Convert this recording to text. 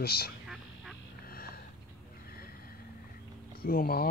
Just